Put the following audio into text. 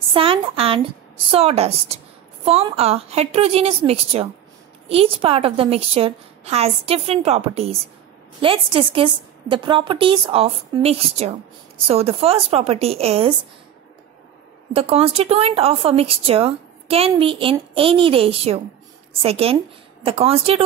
Sand and sawdust form a heterogeneous mixture. Each part of the mixture has different properties. Let's discuss the properties of mixture. So the first property is the constituent of a mixture can be in any ratio. Second, the constituent